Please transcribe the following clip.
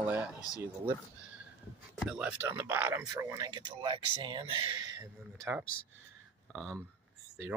That you see the lip I left on the bottom for when I get the Lexan, and then the tops. If they don't